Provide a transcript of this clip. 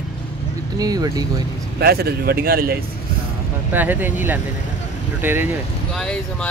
इतनी भी बड़ी कोई नहीं सी। पैसे तो वड्डियां ले। हाँ, पर पैसे तो इंज ही लैंदे ने ना, लुटेरे जो। गाइस।